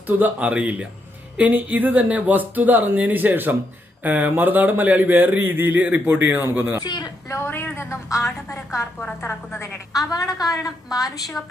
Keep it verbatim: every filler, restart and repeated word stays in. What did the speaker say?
വസ്തുത അറിയില്ല. ഇനി ഇത് തന്നെ വസ്തുത അറിഞ്ഞതിന് ശേഷം ആ, മറുനാടൻ മലയാളി വേറെ രീതിയിൽ റിപ്പോർട്ട് ചെയ്യണം, നമുക്കൊന്ന് കാണാം. കൊച്ചിയിൽ ലോറിയിൽ നിന്നും ആഡംബര കാർ പുറത്തിറക്കുന്നതിനിടെ അപകട കാരണം മാനുഷിക.